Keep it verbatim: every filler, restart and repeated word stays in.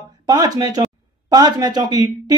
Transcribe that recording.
पांच मैचों पांच मैचों की।